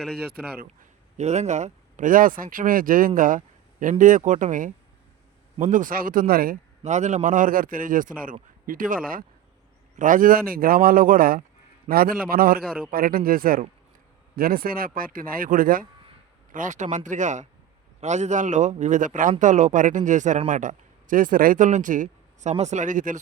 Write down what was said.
తెలియజేస్తున్నారు. ఈ విధంగా ప్రజా సంక్షేమే ధ్యేయంగా ఎన్డీఏ కూటమి ముందుకు సాగుతుందని నాదెండ్ల మనోహర్ గారు తెలియజేస్తున్నారు. ఇటీవల రాజధాని గ్రామాల్లో కూడా నాదెండ్ల మనోహర్ గారు పర్యటన చేశారు. జనసేన పార్టీ నాయకుడిగా, రాష్ట్ర మంత్రిగా రాజధానిలో వివిధ ప్రాంతాల్లో పర్యటన చేశారనమాట. చేసి రైతుల నుంచి సమస్యలు అడిగి తెలుసు.